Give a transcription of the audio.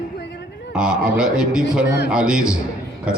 আমরা এমডি ফারহান আলীর কাছে।